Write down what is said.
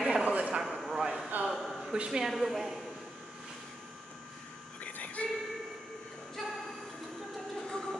That all the time with Roy. Oh. Push me out of the way. Okay, thanks. Jump, jump, jump, jump, jump, go, go.